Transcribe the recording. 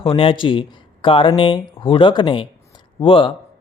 होण्याची कारणे हुडकणे व.